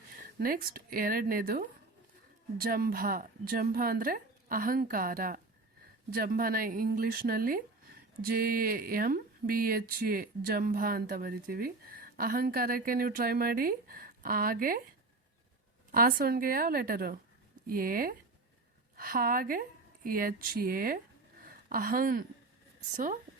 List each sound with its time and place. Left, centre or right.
0.3 s speech: right
15.9 s speech: right